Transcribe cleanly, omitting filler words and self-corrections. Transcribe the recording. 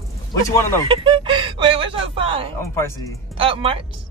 What you want to know? Wait, what's your sign? I'm Pisces. March?